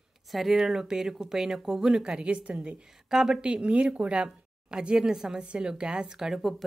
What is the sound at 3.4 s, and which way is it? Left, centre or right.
Speech, right.